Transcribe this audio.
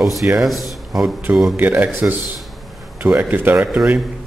OCS, how to get access to Active Directory.